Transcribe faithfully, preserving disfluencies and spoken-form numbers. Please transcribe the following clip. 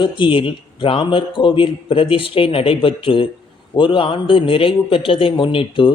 அயோத்தியில் ராமர் கோவில் பிரதிஷ்டை நடைபெற்று ஒரு ஆண்டு நிறைவு பெற்றதை முன்னிட்டு.